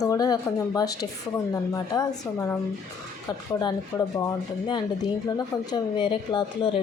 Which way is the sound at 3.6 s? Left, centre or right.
Centre.